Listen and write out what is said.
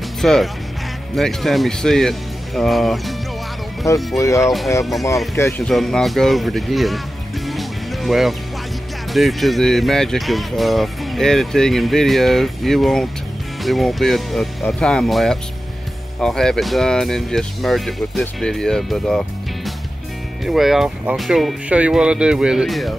So next time you see it, hopefully I'll have my modifications on and I'll go over it again. Well, due to the magic of editing and video, it won't be a time lapse. I'll have it done and just merge it with this video. But anyway, I'll show you what I do with it. Yeah.